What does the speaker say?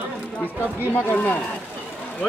इसका कीमा करना है।